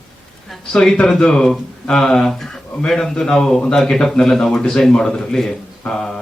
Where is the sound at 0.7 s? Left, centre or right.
Centre.